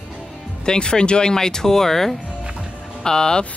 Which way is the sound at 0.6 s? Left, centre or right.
Centre.